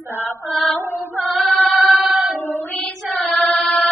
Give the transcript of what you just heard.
สัพพะหุภา วิชา